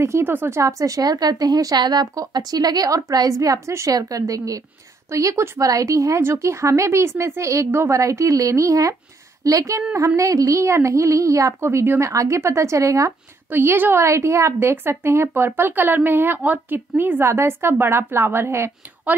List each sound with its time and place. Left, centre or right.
0.0 s speech: right
0.6 s speech: right
13.5 s speech: right
14.0 s speech: right